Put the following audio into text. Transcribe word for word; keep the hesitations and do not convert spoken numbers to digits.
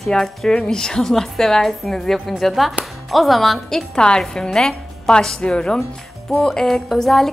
Arttırıyorum, İnşallah seversiniz yapınca da. O zaman ilk tarifimle başlıyorum. Bu e, özellikle